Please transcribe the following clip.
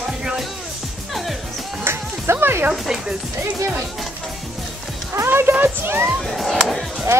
You're like, oh, there it is. Somebody else take this. What are you doing? I got you.